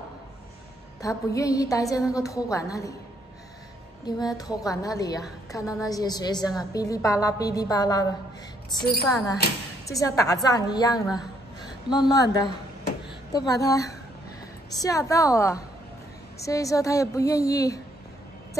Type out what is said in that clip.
他不愿意待在那个托管那里，因为托管那里啊，看到那些学生啊，哔哩吧啦、哔哩吧啦的，吃饭啊，就像打仗一样的，乱乱的，都把他吓到了，所以说他也不愿意。